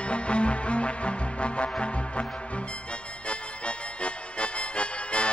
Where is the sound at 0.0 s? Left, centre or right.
Left.